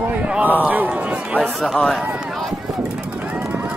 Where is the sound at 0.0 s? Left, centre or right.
Centre.